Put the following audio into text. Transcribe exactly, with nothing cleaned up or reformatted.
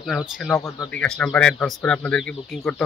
আপনার হচ্ছে নগদ বা বিকাশ নাম্বারে অ্যাডভান্স করে আপনাদেরকে বুকিং করতে।